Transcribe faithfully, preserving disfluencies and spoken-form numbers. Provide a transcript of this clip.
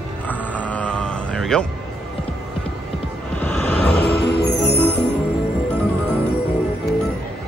Uh, there we go.